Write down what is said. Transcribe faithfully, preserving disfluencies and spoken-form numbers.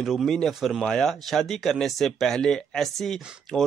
रूमी ने फरमाया, शादी करने से पहले ऐसी।